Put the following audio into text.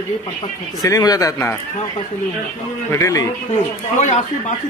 परपक। Selling हो जाता है इतना? हाँ, सेलिंग हो जाता है। डेली? कोई आसी बासी।